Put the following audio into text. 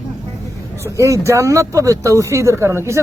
এই জান্নাত পাবে তাওহীদের কারণে। কিসের?